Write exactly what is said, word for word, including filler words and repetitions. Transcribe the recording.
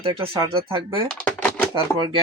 একটা চার্জার থাকবে, তারপর।